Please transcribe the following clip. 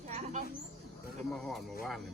แล้วก็มาฮอดเมื่อวานนี่